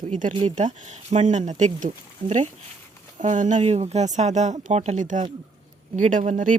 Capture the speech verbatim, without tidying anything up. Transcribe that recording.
ಇದರಲ್ಲಿದ್ದ ಮಣ್ಣನ್ನು ತೆಗೆದು, ಅಂದರೆ ನಾವಿವಾಗ ಸಾದಾ ಪಾಟಲ್ಲಿದ್ದ ಗಿಡವನ್ನು ರೀ.